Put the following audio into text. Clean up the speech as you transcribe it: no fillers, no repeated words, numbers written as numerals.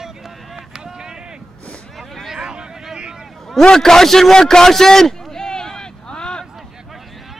Work, Carson! Work, Carson!